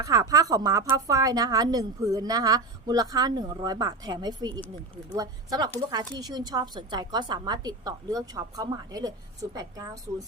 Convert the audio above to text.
ค่ะผ้าขาวม้าผ้าฝ้ายนะคะ1ผืนนะคะ มูลค่า 100 บาทแถมให้ฟรีอีก 1 ผืนด้วยสำหรับคุณลูกค้าที่ชื่นชอบสนใจก็สามารถติดต่อเลือกช็อปเข้ามาได้เลย 089